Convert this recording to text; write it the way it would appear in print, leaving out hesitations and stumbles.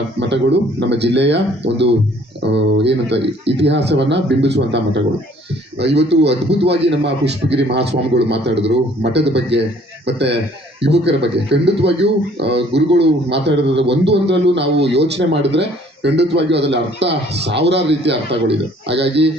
ಮಠಗಳು ನಮ್ಮ ಜಿಲ್ಲೆಯ ಒಂದು ಏನಂತ ಇತಿಹಾಸವನ್ನ ಬಿಂಬಿಸುವಂತಹ ಮಠಗಳು. ಇವತ್ತು ಅದ್ಭುತವಾಗಿ ನಮ್ಮ ಪುಷ್ಪಗಿರಿ ಮಹಾಸ್ವಾಮಿಗಳು ಮಾತಾಡಿದ್ರು ಮಠದ ಬಗ್ಗೆ ಮತ್ತೆ ಯುವಕರ ಬಗ್ಗೆ. ಖಂಡಿತವಾಗಿಯೂ ಗುರುಗಳು ಮಾತಾಡಿದ್ರೆ ಒಂದು ಒಂದರಲ್ಲೂ ನಾವು ಯೋಚನೆ ಮಾಡಿದ್ರೆ ಖಂಡಿತವಾಗಿಯೂ ಅದರಲ್ಲಿ ಅರ್ಥ ಸಾವಿರಾರು ರೀತಿಯ ಅರ್ಥಗಳಿದೆ. ಹಾಗಾಗಿ.